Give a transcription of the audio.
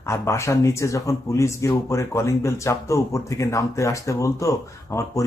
আর বাসার নিচে যখন পুলিশ গিয়ে উপরে কলিং বেল চাপতো, উপর থেকে নামতে আসতে বলতো, আমার।